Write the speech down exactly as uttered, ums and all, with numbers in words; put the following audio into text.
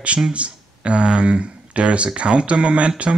Um, there is a counter momentum.